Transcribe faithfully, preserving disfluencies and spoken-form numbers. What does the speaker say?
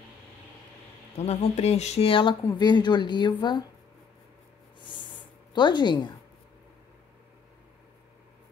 Então, nós vamos preencher ela com verde oliva todinha.